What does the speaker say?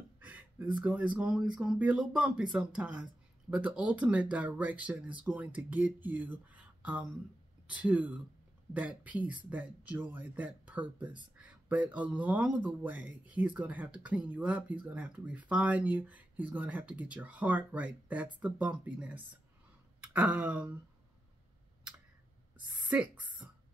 It's going to be a little bumpy sometimes, but the ultimate direction is going to get you to that peace, that joy, that purpose. But along the way, he's going to have to clean you up. He's going to have to refine you. He's going to have to get your heart right. That's the bumpiness. 6.